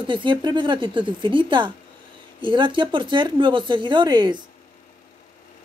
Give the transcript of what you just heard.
De siempre mi gratitud infinita. Y gracias por ser nuevos seguidores.